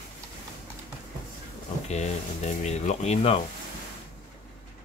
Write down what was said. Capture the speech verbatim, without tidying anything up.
Okay, and then we log in now.